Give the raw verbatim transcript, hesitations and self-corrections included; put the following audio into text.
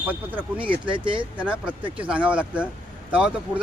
शपथपत्र कुणी घेतलं आहे ते त्यांना प्रत्यक्ष सांगावं लागतं, तेव्हा तो पुढे.